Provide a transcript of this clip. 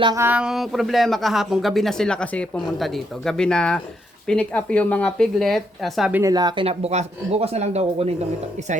Lang ang problema kahapon, gabi na sila kasi pumunta dito. Gabi na pinick up yung mga piglet. Sabi nila bukas na lang daw kukunin itong isa.